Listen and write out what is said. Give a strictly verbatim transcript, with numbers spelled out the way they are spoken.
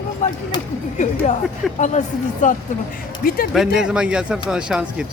Makine kuruyor ya. Anasını sattım. Bir de bir de Ben ne zaman gelsem sana şans getiriyorum.